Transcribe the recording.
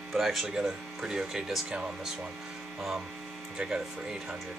But I actually got a pretty okay discount on this one. I think I got it for $800.